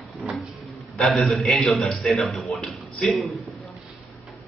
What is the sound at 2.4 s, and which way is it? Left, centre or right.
Speech, centre.